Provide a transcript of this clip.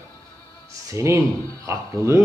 Senin haklılığın.